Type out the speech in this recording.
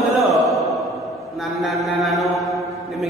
ಮೊದಲು ನನ್ನನ್ನು ನಾನು ನಿಮಗೆ.